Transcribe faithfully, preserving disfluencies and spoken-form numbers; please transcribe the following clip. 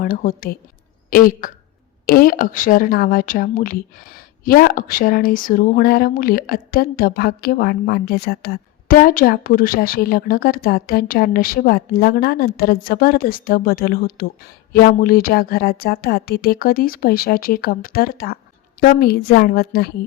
होते. एक. ए अक्षर नावाच्या मुली. या अक्षराने सुरू होणाऱ्या मुली अत्यंत भाग्यवान मानले जातात. त्या ज्या पुरुषाशी लग्न करतात त्यांच्या नशिबात लग्नानंतर जबरदस्त बदल होतो. या मुली ज्या घरात जातात तिथे कधीच पैशाची कमतरता कमी जाणवत नाही.